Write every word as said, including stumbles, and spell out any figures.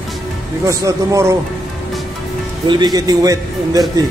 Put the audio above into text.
Because uh, tomorrow will be getting wet and dirty.